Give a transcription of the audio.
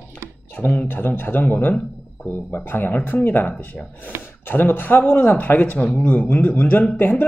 자전거는 그 방향을 틉니다라는 뜻이에요. 자전거 타보는 사람 다 알겠지만 우리 운전대 핸들.